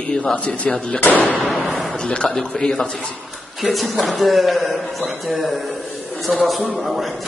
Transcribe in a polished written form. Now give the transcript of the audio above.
إطار تأتي هذا اللقاء ديالكم في اي إطار تأتي؟ كياتي في واحد التواصل مع واحد.